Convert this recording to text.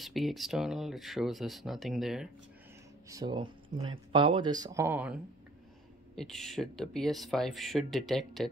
USB external, it shows us nothing there. So when I power this on, the PS5 should detect it.